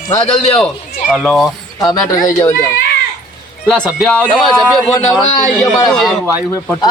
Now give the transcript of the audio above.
હા, જલ્દી આવો. હલો. હા, મેટર થઈ જાય, જલ્દી આવો. પેલા સભ્ય આવજો. તમારા સભ્ય ફોન હમણાં આવી ગયો મારા. આવ્યું હોય.